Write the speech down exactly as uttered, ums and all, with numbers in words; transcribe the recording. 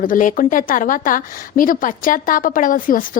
లేకుంటే తర్వాత మీరు పశ్చాత్తాప పడవలసి వస్తుంది.